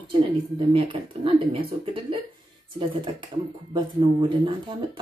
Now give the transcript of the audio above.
እንዴት እንደሚያቀልጥና እንደሚያስወግድልን ስለተጠቀምኩበት ነው ወደ እናንተ ያመጣ።